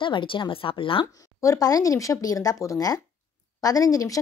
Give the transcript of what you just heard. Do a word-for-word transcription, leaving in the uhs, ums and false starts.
வடித்து நம்ம சாப்பிட்லாம். ஒரு பதினஞ்சு நிமிஷம் இப்படி இருந்தால் போதுங்க. பதினஞ்சு நிமிஷம்.